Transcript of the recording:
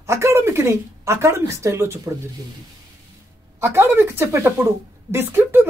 అకాడమిక్ని academic స్టైల్లో చెప్పడం జరిగింది. అకాడమిక్ చెప్పేటప్పుడు డిస్క్రిప్టివ్.